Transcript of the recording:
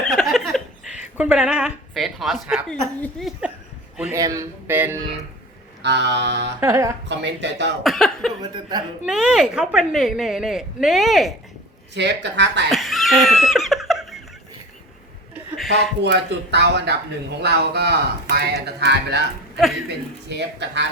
คุณเป็นอะไรนะคะ เฟสฮอสครับ คุณเอ็มเป็น commentator นี่เขาเป็นนี่นี่นี่นี่ เชฟกระทะแตก พ่อครัวจุดเตาอันดับหนึ่งของเราก็ไปอันตรธานไปแล้ว อันนี้เป็นเชฟกระทะ